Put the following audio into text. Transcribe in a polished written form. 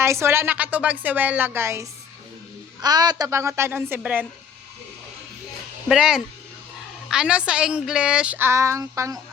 Guys, wala nakatubag si Wella, guys. Ah, to pangutanon si Brent. Brent, ano sa English ang pang